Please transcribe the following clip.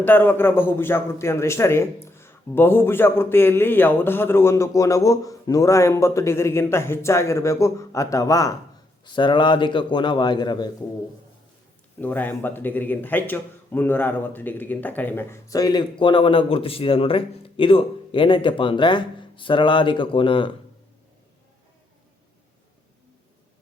ಅಂತರ್ವಕ್ರ ಬಹುಭುಜಾಕೃತಿ ಅಂದರೆ ಇಷ್ಟೇ ರೀ. ಬಹುಭುಜಾಕೃತಿಯಲ್ಲಿ ಯಾವುದಾದ್ರೂ ಒಂದು ಕೋನವು 180 ಡಿಗ್ರಿಗಿಂತ ಹೆಚ್ಚಾಗಿರಬೇಕು ಅಥವಾ ಸರಳಾಧಿಕ ಕೋನವಾಗಿರಬೇಕು. 180 ಡಿಗ್ರಿಗಿಂತ ಹೆಚ್ಚು, 360 ಡಿಗ್ರಿಗಿಂತ ಕಡಿಮೆ. ಸೊ ಇಲ್ಲಿ ಕೋನವನ್ನು ಗುರುತಿಸಿದೆ ನೋಡ್ರಿ. ಇದು ಏನೈತಪ್ಪ ಅಂದರೆ ಸರಳಾಧಿಕ ಕೋನ.